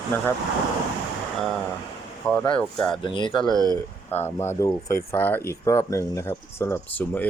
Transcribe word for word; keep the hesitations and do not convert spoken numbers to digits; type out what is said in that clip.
นะครับ อาพอได้โอกาสอย่างนี้ก็เลยมาดูไฟฟ้าอีกรอบหนึ่งนะครับสำหรับซูโม่.